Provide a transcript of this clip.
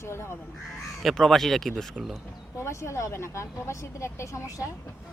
হলে হবে না। প্রবাসীরা কি দোষ করলো? প্রবাসী হলে হবে না, কারণ প্রবাসীদের একটাই সমস্যা।